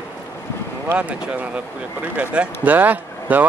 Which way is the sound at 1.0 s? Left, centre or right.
Right.